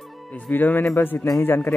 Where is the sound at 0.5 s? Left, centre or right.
Left.